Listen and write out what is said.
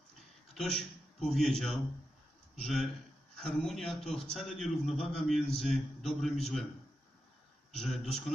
Ktoś powiedział, że harmonia to wcale nie równowaga między dobrem i złem, że doskonała.